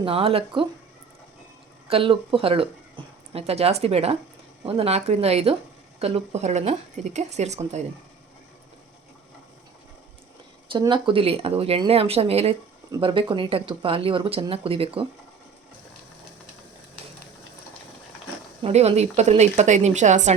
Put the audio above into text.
4 ಕಲ್ಲುಪ್ಪು ಹರಳು, ಆಯಿತಾ? ಜಾಸ್ತಿ ಬೇಡ, ಒಂದು 4ರಿಂದ 5 ಕಲ್ಲುಪ್ಪು ಹರಳನ್ನು ಇದಕ್ಕೆ ಸೇರಿಸ್ಕೊತಾ ಇದ್ದೀನಿ. ಚೆನ್ನಾಗಿ ಕುದಿಲಿ, ಅದು ಎಣ್ಣೆ ಅಂಶ ಮೇಲೆ ಬರಬೇಕು ನೀಟಾಗಿ ತುಪ್ಪ, ಅಲ್ಲಿವರೆಗೂ ಚೆನ್ನಾಗಿ ಕುದಿಬೇಕು. ನೋಡಿ, ಒಂದು 20ರಿಂದ 25 ನಿಮಿಷ ಸಣ್ಣ.